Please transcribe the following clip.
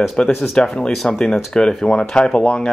But this is definitely something that's good if you want to type along.